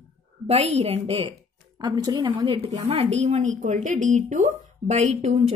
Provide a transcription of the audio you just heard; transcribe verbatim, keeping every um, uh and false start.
By இரண்டு அப்படின்னு சொல்லி நம்ம வந்து எடுத்துக்கலாமா? D one equal to D two by டூன்னு.